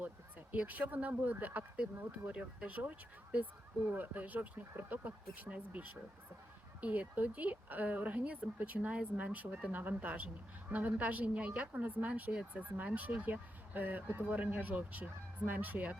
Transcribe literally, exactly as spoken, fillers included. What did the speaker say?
І якщо вона буде активно утворювати жовч, тиск у жовчних протоках почне збільшуватися. І тоді організм починає зменшувати навантаження. Навантаження, як воно зменшується? Зменшує утворення жовчі, зменшує.